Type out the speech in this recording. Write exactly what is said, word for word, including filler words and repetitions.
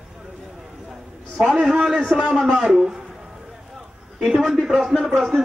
సాలిహా అలైహిస్సలాం అన్నారు, ఇటువంటి ప్రశ్నలు ప్రశ్నించ.